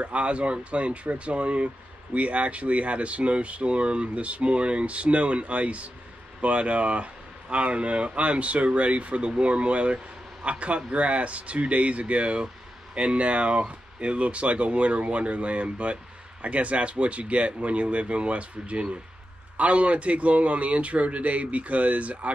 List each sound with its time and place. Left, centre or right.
0.0 s speech: right